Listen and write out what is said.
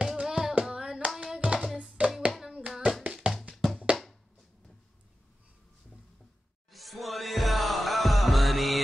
Well, oh, I know you're gonna miss me when I'm gone. Just want it all. Money.